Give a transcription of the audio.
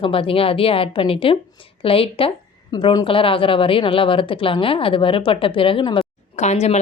பார்த்தீங்கன்னா அதையும் ஆட் பண்ணிவிட்டு லைட்டாக ப்ரௌன் கலர் ஆகிற வரையும் நல்லா வறுத்துக்கலாங்க. அது வறுப்பட்ட பிறகு நம்ம காஞ்ச.